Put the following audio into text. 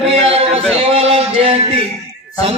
76వ Sevalal Jayanthi.